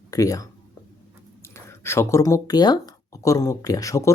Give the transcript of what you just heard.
ক্রিয়া, সকর্মক ক্রিয়া, অকর্মক ক্রিয়া।